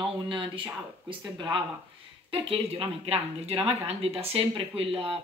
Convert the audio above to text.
No? Un dice, ah, questa è brava, perché il diorama è grande, il diorama grande dà sempre quella.